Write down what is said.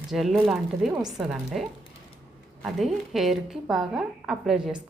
జెల్లు లాంటిది వస్తుందండి. అది హెయిర్కి బాగా అప్లై చేసుకో.